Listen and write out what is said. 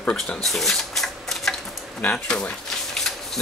Brookstone Schools. Naturally.